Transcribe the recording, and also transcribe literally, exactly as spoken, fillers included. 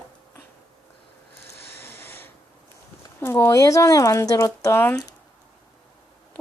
이거 예전에 만들었던.